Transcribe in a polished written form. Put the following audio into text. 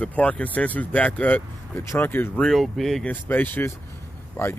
The parking sensors back up. The trunk is real big and spacious. Like,